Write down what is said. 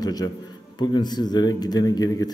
Hoca. Bugün sizlere gideni geri getir.